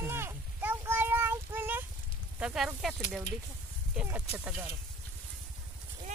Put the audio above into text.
તગારું ક્યાંથી દેવું દીકરા? એક જ છે તગારું.